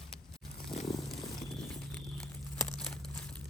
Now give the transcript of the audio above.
(no speech)